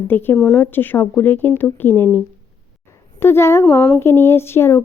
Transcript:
দেখে মনে হচ্ছে সবগুলোই কিন্তু কিনে নিই। তো যাই হোক, মামাকে নিয়ে এসেছি আর ও।